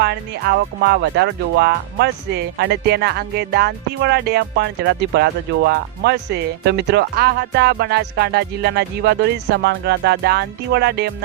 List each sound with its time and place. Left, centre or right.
0.0 s speech: right